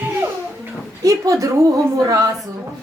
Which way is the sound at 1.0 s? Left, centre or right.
Right.